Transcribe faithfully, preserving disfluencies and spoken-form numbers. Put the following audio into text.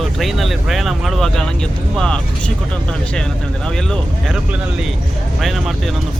ಟ್ರೈನಲ್ಲಿ ಪ್ರಯಾಣ ಮಾಡುವಾಗ ನನಗೆ ತುಂಬ ಖುಷಿ ಕೊಟ್ಟಂತಹ ವಿಷಯ ಏನಂತ ಹೇಳಿದರೆ, ನಾವು ಎಲ್ಲೋ ಏರೋಪ್ಲೇನಲ್ಲಿ ಪ್ರಯಾಣ ಮಾಡ್ತೀವಿ ಅನ್ನೋ.